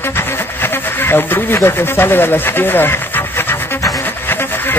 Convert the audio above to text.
È un brivido che sale dalla schiena.